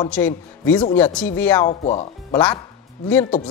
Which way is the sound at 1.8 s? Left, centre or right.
Left.